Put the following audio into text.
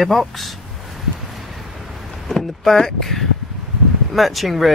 Gearbox. In the back, matching rear.